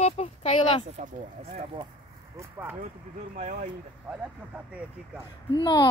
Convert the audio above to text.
Opa, caiu lá. Essa tá boa, essa tá boa. Opa. Tem outro besouro maior ainda. Olha o que eu catei aqui, cara. Nossa.